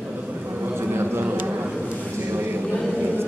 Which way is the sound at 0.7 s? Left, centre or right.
Right.